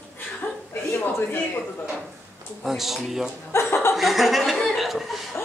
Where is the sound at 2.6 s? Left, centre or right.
Centre.